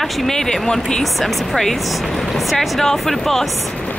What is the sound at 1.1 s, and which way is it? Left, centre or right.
Speech, centre.